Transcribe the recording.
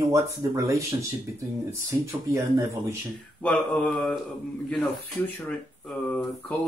What's the relationship between syntropy and evolution? Well, you know, future